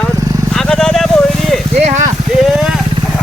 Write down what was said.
આગળ દાદા બોયરી. એ હા. એ.